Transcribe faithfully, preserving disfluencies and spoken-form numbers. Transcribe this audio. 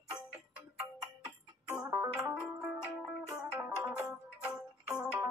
(no speech)